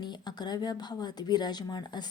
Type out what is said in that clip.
11व्या भावात विराजमान.